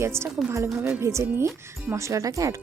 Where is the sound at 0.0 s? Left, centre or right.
Right.